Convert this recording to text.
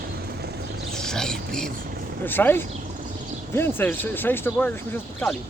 Sześć piw. Sześć? Więcej, sześć to było, jak żeśmy się spotkali.